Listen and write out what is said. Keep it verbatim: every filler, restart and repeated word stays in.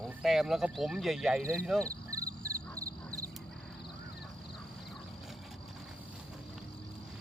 แต้มแล้วครับผมใหญ่ๆเลยพี่น้อง